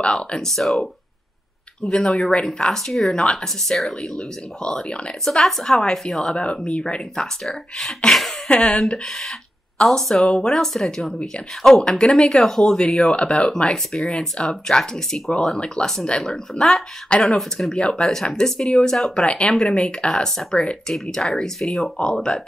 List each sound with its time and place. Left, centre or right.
0.0 s speech: centre
1.9 s speech: centre
4.6 s speech: centre
9.8 s speech: centre
11.1 s speech: centre
17.7 s speech: left